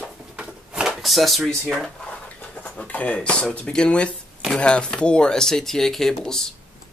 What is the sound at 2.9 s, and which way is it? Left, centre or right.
Speech, left.